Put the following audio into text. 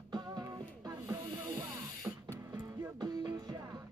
Oh, I don't know why you're being shy.